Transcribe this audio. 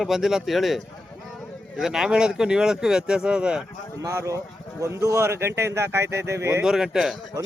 ಬಂದಿಲ್ಲ ಅಂತ ಹೇಳಿ. ಈಗ ನಾವ್ ಹೇಳೋದಕ್ಕೂ ನೀವ್ ಹೇಳೋದಕ್ಕೂ ವ್ಯತ್ಯಾಸ ಅದ. ಸುಮಾರು 1.5 ಗಂಟೆಯಿಂದ ಕಾಯ್ತಾ ಇದ್ದೇವೆ. 1.5 ಗಂಟೆ.